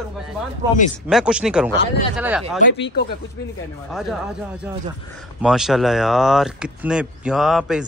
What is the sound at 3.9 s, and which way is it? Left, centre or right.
Speech, centre.